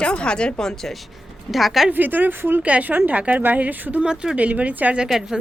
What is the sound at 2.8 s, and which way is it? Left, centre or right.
Speech, right.